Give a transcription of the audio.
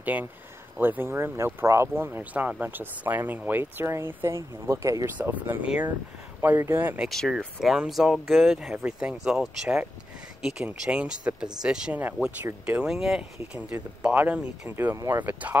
Dang living room, no problem. There's not a bunch of slamming weights or anything. You look at yourself in the mirror while you're doing it. Make sure your form's all good. Everything's all checked. You can change the position at which you're doing it. You can do the bottom. You can do a more of a top.